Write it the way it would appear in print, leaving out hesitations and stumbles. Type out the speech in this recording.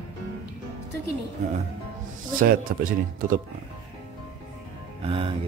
Itu gini. Set sampai sini, tutup. Nah, gitu.